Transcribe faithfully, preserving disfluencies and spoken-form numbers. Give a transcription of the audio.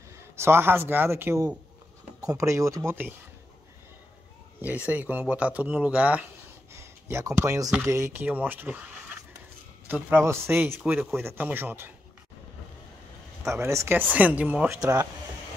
Só a rasgada que eu comprei outra e botei. E é isso aí, quando eu botar tudo no lugar. E acompanha os vídeos aí que eu mostro tudo pra vocês. Cuida, cuida, tamo junto. Tava era esquecendo de mostrar.